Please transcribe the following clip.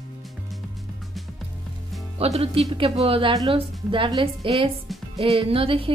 Otro tip que puedo darles es no deje.